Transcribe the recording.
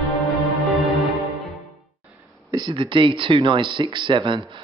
This is the D2967.